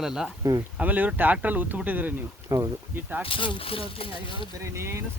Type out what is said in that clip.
ಆಮೇಲೆ ಇವರು ಟ್ರ್ಯಾಕ್ಟ್ರಲ್ಲಿ ಉತ್ಬಿಟ್ಟಿದ್ದೀರಿ ನೀವು. ಹೌದು. ಈ ಟ್ರ್ಯಾಕ್ಟರ್ ಉತ್ತಿರೋದಕ್ಕೆ ಹಿಂಗ್ ಆಗಿರೋದು, ಬೇರೆ ಇನ್ನೇನು.